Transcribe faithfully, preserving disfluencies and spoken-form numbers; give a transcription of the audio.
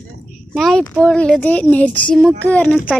ഞാൻ ഇപ്പോൾ ഉള്ളത് നെരിച്ചിമുക്ക് പറഞ്ഞ സ്ഥലം.